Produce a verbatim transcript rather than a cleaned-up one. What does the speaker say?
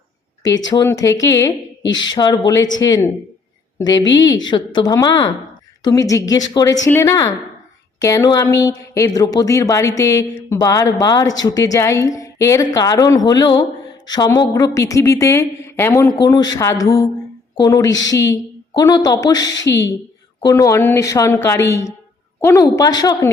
পেছন থেকে ঈশ্বর বলেছেন, দেবী সত্যভামা, তুমি জিজ্ঞেস করেছিলে না কেন আমি এই দ্রৌপদীর বাড়িতে বারবার ছুটে যাই? এর কারণ হলো সমগ্র পৃথিবীতে এমন কোনো সাধু, কোনো ঋষি, কোনো তপস্বী, কোনো অন্বেষণকারী, কোনো উপাসক।